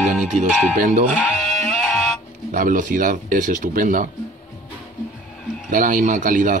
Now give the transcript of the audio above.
Nítido, estupendo. La velocidad es estupenda. Da la misma calidad.